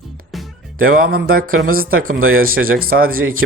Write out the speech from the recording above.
Devamında kırmızı takımda yarışacak sadece iki